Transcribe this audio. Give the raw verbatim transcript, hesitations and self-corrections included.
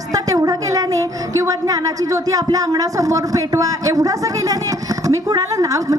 तेवढं केल्याने किंवा ज्ञानाची ज्योती आपल्या अंगणासमोर पेटवा एवढंसं केल्याने मी कुणाला नाव.